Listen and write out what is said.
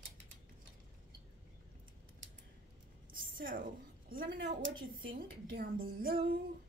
So let me know what you think down below.